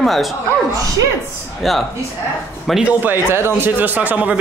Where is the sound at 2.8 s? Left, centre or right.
Right.